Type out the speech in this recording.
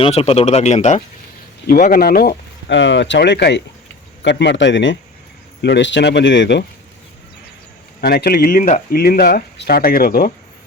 ಇನ್ನೊಂದು ಸ್ವಲ್ಪ ದೊಡ್ಡದಾಗಲಿ ಅಂತ. ಇವಾಗ ನಾನು ಚವಳೆಕಾಯಿ ಕಟ್ ಮಾಡ್ತಾಯಿದ್ದೀನಿ. ನೋಡಿ, ಎಷ್ಟು ಚೆನ್ನಾಗಿ ಬಂದಿದೆ ಇದು. ನಾನು ಆ್ಯಕ್ಚುಲಿ ಇಲ್ಲಿಂದ ಸ್ಟಾರ್ಟ್ ಆಗಿರೋದು.